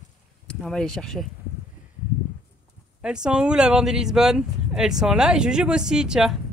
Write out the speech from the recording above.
On va les chercher. Elles sont où, lavande et Lisbonne? Elles sont là et Jujube aussi, tiens.